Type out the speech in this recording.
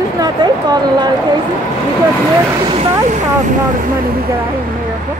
It's not their fault in a lot of cases because Americans should be buying housing all this money we got out here in America.